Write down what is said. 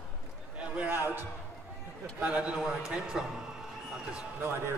Yeah, we're out. But I don't know where I came from. I've just no idea.